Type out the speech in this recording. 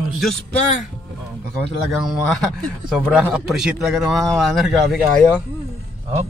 Diyos pa. Kami talagang mga sobrang appreciate talaga ng mga manner. Grabe kayo.